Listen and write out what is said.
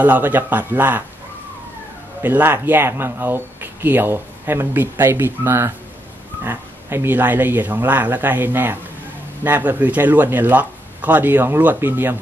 เราก็จะปัดราก เป็นรากแยกมั่งเอาเกี่ยวให้มันบิดไปบิดมานะให้มีรายละเอียดของรากแล้วก็ให้แนบ แนบก็คือใช้ลวดเนี่ยล็อกข้อดีของลวดปีเนียม